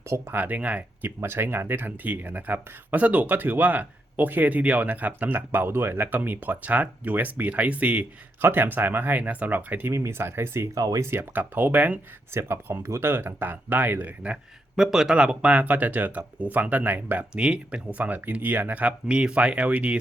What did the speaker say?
พกพาได้ง่าย หยิบมาใช้งานได้ทันทีนะครับ วัสดุก็ถือว่าโอเคทีเดียวนะครับ น้ำหนักเบาด้วย และก็มีพอร์ตชาร์จ USB Type C เขาแถมสายมาให้นะสำหรับใครที่ไม่มีสาย Type C ก็เอาไว้เสียบกับ power bank เสียบกับคอมพิวเตอร์ต่างๆ ได้เลยนะ เมื่อเปิดตลับออกมาก็จะเจอกับหูฟังด้านในแบบนี้เป็นหูฟังแบบ in ear นะครับ มีไฟ LED.